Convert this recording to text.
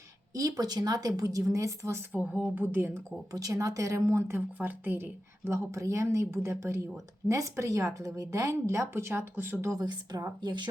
І починати будівництво свого будинку, починати ремонти в квартирі. Благоприємний буде період. Несприятливий день для початку судових справ, якщо